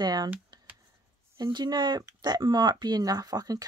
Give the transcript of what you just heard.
Down. And you know, that might be enough. I can